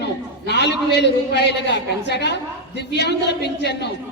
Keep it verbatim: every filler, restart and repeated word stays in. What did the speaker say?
నాలుగు వేలు రూపాయలుగా పెంచగా, దివ్యాంగుల పింఛన్ను.